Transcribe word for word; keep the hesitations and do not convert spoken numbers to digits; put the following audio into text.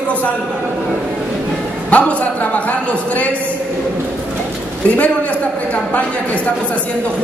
Rosalba. Vamos a trabajar los tres. Primero en esta precampaña que estamos haciendo.